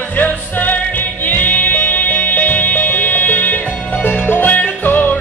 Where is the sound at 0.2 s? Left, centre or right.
Left.